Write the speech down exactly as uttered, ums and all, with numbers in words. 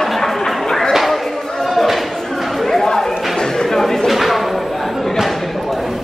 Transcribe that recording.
No, this is on the way back. You guys get to play.